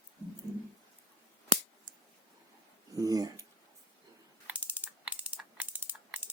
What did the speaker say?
Є.